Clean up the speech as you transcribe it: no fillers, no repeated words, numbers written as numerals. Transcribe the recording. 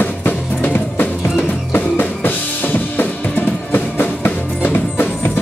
(no speech)